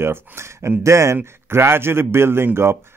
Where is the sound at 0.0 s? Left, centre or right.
Right.